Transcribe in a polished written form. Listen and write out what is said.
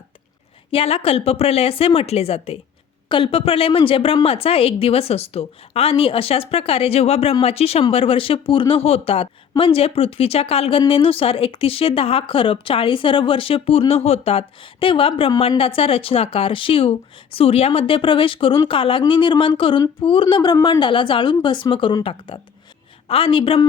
याला कल्पप्रलय असे म्हटले जाते. कल्पप्रलय म्हणजे ब्रह्माचा एक दिवस असतो आणि अशाच प्रकारे जेव्हा ब्रह्माची 100 वर्षे पूर्ण होतात, म्हणजे पृथ्वीच्या कालगणनेनुसार 3110 खरब 40 अरब वर्षे पूर्ण होतात, तेव्हा ब्रह्मांडाचा रचनाकार शिव सूर्यामध्ये प्रवेश करून कालाग्नी निर्माण करून पूर्ण ब्रह्मांडाला जाळून भस्म करून टाकतात आणि ब्रह्मा.